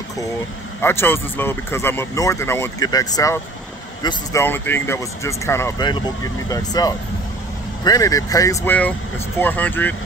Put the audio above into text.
Coil. I chose this load because I'm up north and I want to get back south. This was the only thing that was just kind of available getting me back south. Granted, it pays well. It's 400.